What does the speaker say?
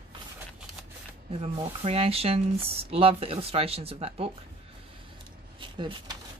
Evermore Creations. Love the illustrations of that book. They're